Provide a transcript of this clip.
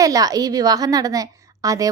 അല്ല ഈ വിവാഹം നടന്ന്. അതേ.